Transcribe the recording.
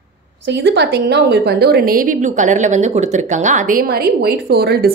So இது பார்த்தீங்கன்னா உங்களுக்கு வந்து ஒரு நேவி ப்ளூ கலரில் வந்து கொடுத்துருக்காங்க. அதே மாதிரி ஒயிட் ஃப்ளோரல்.